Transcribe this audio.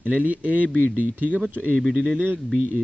ले लिए ABD, ठीक है बच्चों, ABD ले लिए, एक BA।